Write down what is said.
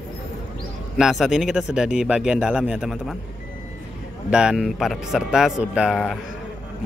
Nah, saat ini kita sudah di bagian dalam ya teman-teman. Dan para peserta sudah